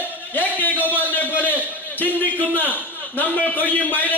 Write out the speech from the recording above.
AK ഗോപാലിനെ പോലെ ചിന്തിക്കുന്ന നമ്മൾ കൊയ്യും.